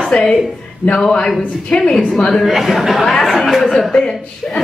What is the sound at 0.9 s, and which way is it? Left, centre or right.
A woman's voice, centre.